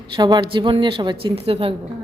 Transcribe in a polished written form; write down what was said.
সবার জীবন নিয়ে সবাই চিন্তিত থাকবো।